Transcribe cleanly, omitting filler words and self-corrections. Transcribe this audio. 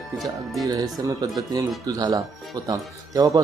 व्यक्तीचा अगदी रहस्यमय पद्धतीने मृत्यू झाला होता. तेव्हापासून.